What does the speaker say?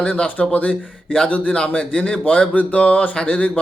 রাষ্ট্রপতি ইয়াজউদ্দিন আহমেদ, যিনি বয়োবৃদ্ধ শারীরিক।